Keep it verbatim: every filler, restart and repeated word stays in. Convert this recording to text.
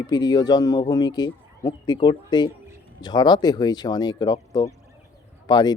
প্রিয় জন্মভূমিকে মুক্তি করতে ঝরাতে হয়েছে অনেক রক্ত। পাড়ি।